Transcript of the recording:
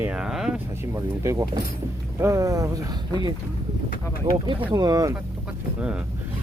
야, 40만 원 되고. 아, 보자. 여기. 요 깨포통은 똑같아. 응.